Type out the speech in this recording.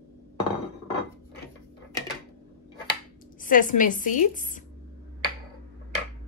Sesame seeds.